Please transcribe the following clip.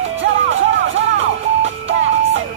Geral, geral, geral!